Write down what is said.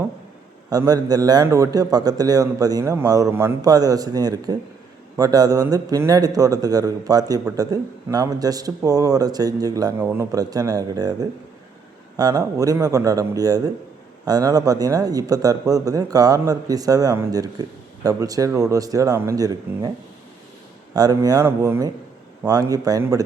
அது மாதிரி இந்த லேண்டு ஒட்டியே பக்கத்துலேயே வந்து பார்த்திங்கன்னா ஒரு மண்பாதை வசதியும் இருக்குது. பட் அது வந்து பின்னாடி தோட்டத்துக்காரருக்கு பாத்தியப்பட்டது. நாம் ஜஸ்ட்டு போக வர செஞ்சுக்கலாங்க, ஒன்றும் பிரச்சனை கிடையாது. ஆனால் உரிமை கொண்டாட முடியாது. அதனால் பார்த்திங்கன்னா இப்போ தற்போது பார்த்திங்கன்னா கார்னர் பீஸாகவே அமைஞ்சிருக்கு. Double side road வசதியோடு அமைஞ்சிருக்குங்க. அருமையான பூமி, வாங்கி பயன்படுத்தி.